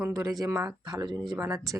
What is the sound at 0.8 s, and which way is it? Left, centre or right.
Speech, right.